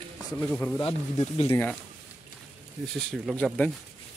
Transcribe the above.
लोगोफोर, बिराद गिदिर बिल्डिंआ, सिसि ब्लक जाबदों।